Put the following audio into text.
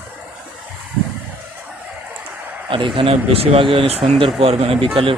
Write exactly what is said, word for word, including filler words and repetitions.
আর এখানে বেশিরভাগই মানে সন্ধ্যের পর, মানে বিকালের।